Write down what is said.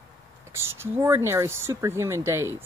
Extraordinary superhuman days.